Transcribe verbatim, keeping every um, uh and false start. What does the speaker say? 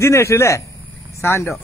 ജിനേഷ് അല്ലേ? സാൻഡോ.